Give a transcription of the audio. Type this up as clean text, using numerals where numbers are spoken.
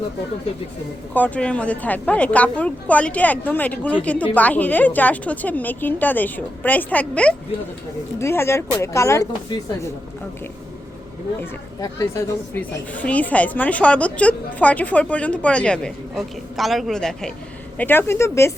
Cotton ফেব্রিক্সের মধ্যে। কটনের মধ্যে থাকবে। আর এই কাপড় কোয়ালিটি একদম, এগুলো কিন্তু বাহিরে, জাস্ট হচ্ছে মেকিংটা দেশো। প্রাইস থাকবে 2000 টাকা। 2000 করে। কালার একদম ফ্রি সাইজের। ওকে, এই যে। একটাই সাইজ হবে, free size. Free size মানে সর্বোচ্চ 44 পর্যন্ত পরা যাবে। ওকে, কালারগুলো দেখাই। এটাও কিন্তু বেশ।